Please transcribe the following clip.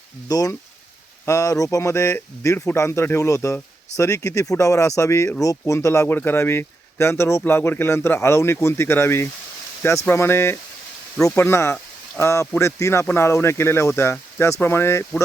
दोन रोपामध्ये 1.5 फूट अंतर ठेवलं होतं. सरी किती फुटावर असावी, रोप कोणतं लागवड करावी, त्यानंतर रोप लागवड केल्यानंतर आळवणी कोणती करावी, त्याचप्रमाणे रोपांना पुढे तीन आपण आळवण्या केलेल्या होत्या. त्याचप्रमाणे पुढं.